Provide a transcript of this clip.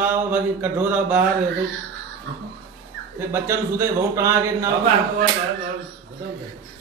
باقي ڪڍو ٿا ٻاهر ٻچن سوڌي ڀئون ٽان کي ڏنا.